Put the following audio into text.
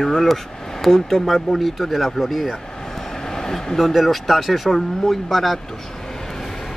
Uno de los puntos más bonitos de la Florida, donde los taxes son muy baratos.